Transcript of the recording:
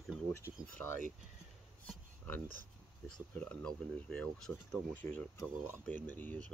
You can roast, you can fry, and basically put it in the oven as well. So you could almost use it probably like a bain-marie as